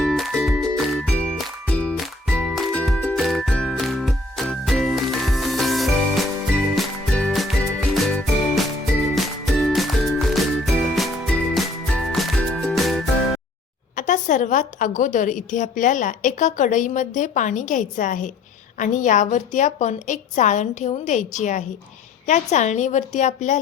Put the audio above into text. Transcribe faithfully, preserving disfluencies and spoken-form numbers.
आता सर्वात अगोदर इथे आपल्याला एका कढईमध्ये पाणी घ्यायचं आहे आणि यावरती आपण एक चाळण ठेवून द्यायची आहे. या चाळणीवरती आपल्याला.